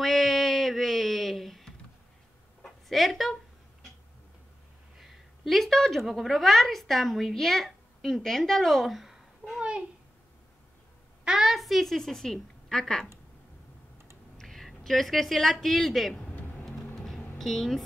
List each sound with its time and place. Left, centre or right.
0.0 s a sound: centre
4.9 s a woman's voice: centre
9.6 s a sound: right
11.2 s a woman's voice: centre
14.4 s a woman's voice: centre
16.6 s music: centre